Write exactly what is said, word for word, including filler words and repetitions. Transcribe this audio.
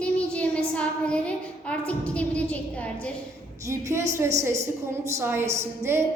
Gidemeyeceği mesafeleri artık gidebileceklerdir. G P S ve sesli komut sayesinde.